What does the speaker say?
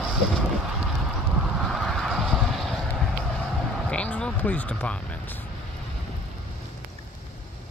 Gainesville Police Department.